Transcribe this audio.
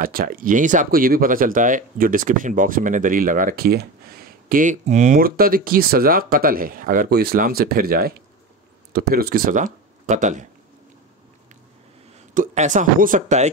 अच्छा, यहीं से आपको ये भी पता चलता है, जो डिस्क्रिप्शन बॉक्स में मैंने दलील लगा रखी है, कि मुर्तद की सज़ा कत्ल है। अगर कोई इस्लाम से फिर जाए तो फिर उसकी सज़ा कत्ल है। तो ऐसा हो सकता है।